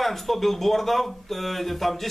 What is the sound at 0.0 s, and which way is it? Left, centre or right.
Speech, centre.